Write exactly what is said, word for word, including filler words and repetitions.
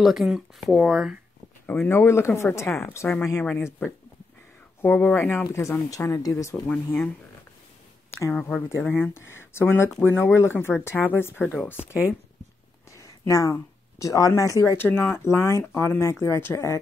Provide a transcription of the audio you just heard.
Looking for, we know we're looking for tabs. Sorry, my handwriting is horrible right now because I'm trying to do this with one hand and record with the other hand. So we look, we know we're looking for tablets per dose, okay? Now, just automatically write your line, automatically write your X.